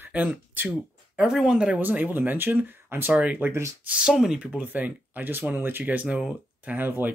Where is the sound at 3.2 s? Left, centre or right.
Right.